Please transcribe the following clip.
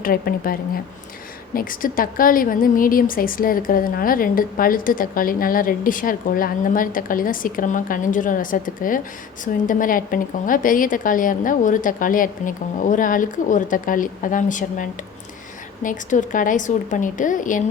Try பண்ணி பாருங்கள். Next தக்காளி வந்து மீடியம் சைஸில் இருக்கிறதுனால 2 பழுத்த தக்காளி, நல்லா ரெட்டிஷாக இருக்கும்ல, அந்த மாதிரி தக்காளி தான் சீக்கிரமாக கனிஞ்சிரும் ரசத்துக்கு. ஸோ இந்த மாதிரி ஆட் பண்ணிக்கோங்க. பெரிய தக்காளியாக இருந்தால் ஒரு தக்காளி ஆட் பண்ணிக்கோங்க. ஒரு ஆளுக்கு ஒரு தக்காளி, அதான் மெஷர்மெண்ட். நெக்ஸ்ட் ஒரு கடாய் சூடு பண்ணிவிட்டு எண்ணெய்.